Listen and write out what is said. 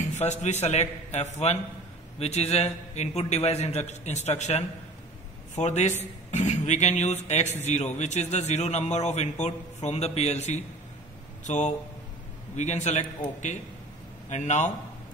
First we select F1, which is a input device instruction. For this we can use X0, which is the zero number of input from the PLC. So we can select OK, and now